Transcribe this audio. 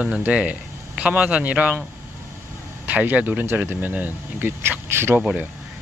였는데 파마산이랑 달걀 노른자를 넣으면은 이게 쫙 줄어버려요.